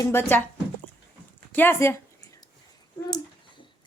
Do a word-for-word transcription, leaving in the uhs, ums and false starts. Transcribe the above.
બચ્ચા ક્યાં છે?